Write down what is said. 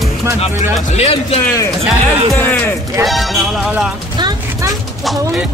¡Caliente! ¡Caliente! Hola, hola, hola. Por favor.